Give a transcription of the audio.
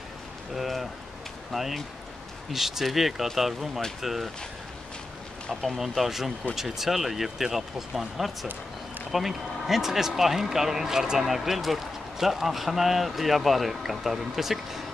Նայենք ինչ ձևի է կատարվում այդ ապամոնտաժում կոչեցյալը եւ տեղափոխման հարցը, ապա մենք հենց այս պահին կարող ենք արձանագրել, որ դա անխնայաբար է կատարվում։ Տեսեք,